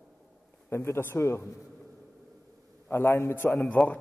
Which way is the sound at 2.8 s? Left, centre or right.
Left.